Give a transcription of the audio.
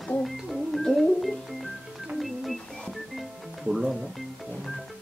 몰라나?